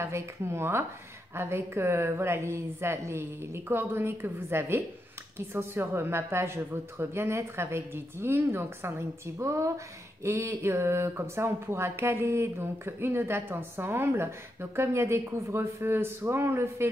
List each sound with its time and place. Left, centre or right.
0.0 s speech: right